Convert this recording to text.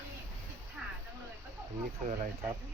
อันนี้คืออะไรครับ